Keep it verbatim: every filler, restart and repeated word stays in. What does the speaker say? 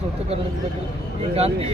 ಉತ್ತರ ಕರ್ನಾಟಕದ ಈ ಗಾಂಧಿ.